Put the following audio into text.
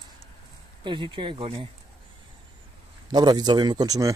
Bez niczego, nie? Dobra widzowie, my kończymy.